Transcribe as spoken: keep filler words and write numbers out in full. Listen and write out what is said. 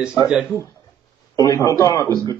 Est-ce qu'il tient le coup? On est content hein, parce que.